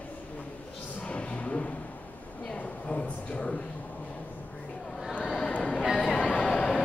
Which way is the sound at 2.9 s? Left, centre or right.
Left.